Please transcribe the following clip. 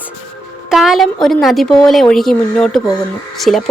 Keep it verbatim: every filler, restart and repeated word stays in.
കാലം ഒരു നദി പോലെ ഒഴുകി മുന്നോട്ട് പോകുന്നു. ചിലപ്പോൾ.